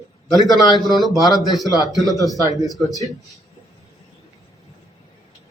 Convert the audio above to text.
దళిత నాయకులను భారతదేశంలో అత్యున్నత స్థాయికి తీసుకొచ్చి.